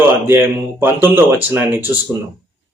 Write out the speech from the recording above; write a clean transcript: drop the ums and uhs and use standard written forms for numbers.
అధ్యాయము 19వ వచనాన్ని చూసుకుందాం.